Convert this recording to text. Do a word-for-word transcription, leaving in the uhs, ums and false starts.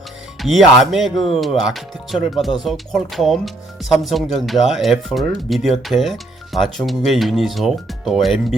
이 암의 그 아키텍처를 받아서 퀄컴, 삼성전자, 애플, 미디어텍, 아, 중국의 유니속, 또 엔비.